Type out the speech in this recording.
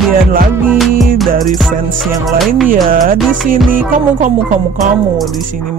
Kemudian lagi dari fans yang lain ya di sini kamu di sini.